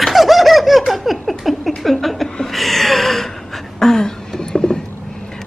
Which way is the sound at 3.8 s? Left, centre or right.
Centre.